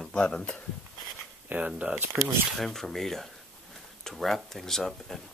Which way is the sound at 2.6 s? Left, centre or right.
Centre.